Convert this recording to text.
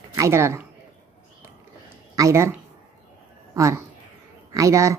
Either or, either or, either.